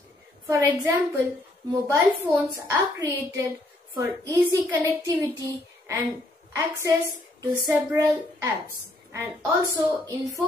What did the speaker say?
For example, mobile phones are created for easy connectivity and access to several apps and also info.